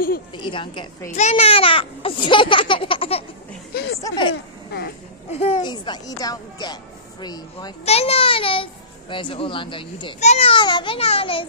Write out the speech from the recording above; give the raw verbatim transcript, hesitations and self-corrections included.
That you don't get free. Banana. Banana. Stop it. Is that you don't get free Wi-Fi. Bananas. Whereas at Orlando you do. Banana, bananas.